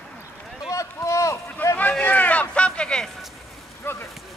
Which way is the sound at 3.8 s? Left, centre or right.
Left.